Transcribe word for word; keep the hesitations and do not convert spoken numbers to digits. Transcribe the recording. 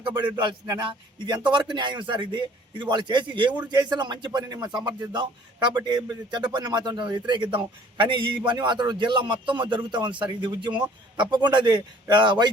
వెనకబడి ఉండాల్సిందేనా? ఇది ఎంతవరకు న్యాయం సార్? ఇది ఇది వాళ్ళు చేసి ఏ ఊరు చేసిన మంచి పనిని మనం సమర్థిద్దాం, కాబట్టి చెడ్డ పనిని మాత్రం వ్యతిరేకిద్దాం. కానీ ఈ పని మాత్రం జిల్లా మొత్తం జరుగుతూ ఉంది సార్. ఇది ఉద్యమం తప్పకుండా అది వై.